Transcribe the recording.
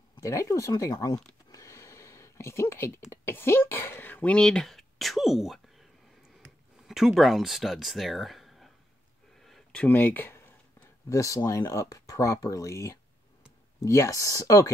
Did I do something wrong? I think I did. I think we need two brown studs there to make this line up properly. Yes. Okay.